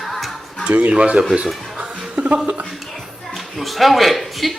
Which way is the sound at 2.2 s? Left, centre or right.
Right.